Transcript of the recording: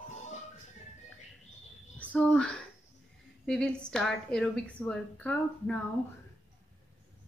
So we will start aerobics workout now.